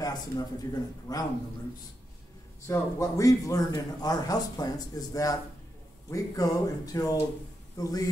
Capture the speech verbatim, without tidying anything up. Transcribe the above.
Fast enough if you're gonna drown the roots. So what we've learned in our houseplants is that we go until the leaves.